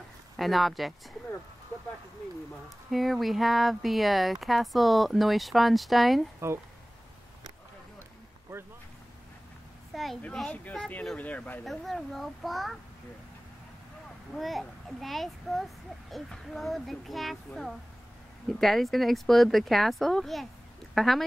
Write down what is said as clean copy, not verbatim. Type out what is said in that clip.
An object. Come here. Step back with me, Nehemiah. Here we have the Castle Neuschwanstein. Oh. Where's Mom? Sorry, maybe you should go stand over there by the little robot. Here. What? Daddy's going to explode the castle. Daddy's going to explode the castle? Yes. How many?